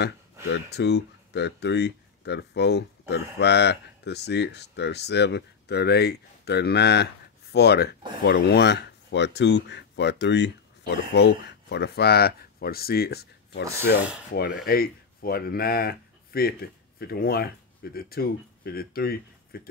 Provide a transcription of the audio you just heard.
32, 33, 34, 35, 36, 37, 38, 39, 40, 41, 42, 43, 44, 45, 46, 47, 48, 49, 50, 51, 52, 53,